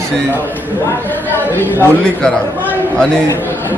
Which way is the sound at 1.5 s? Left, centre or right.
Left.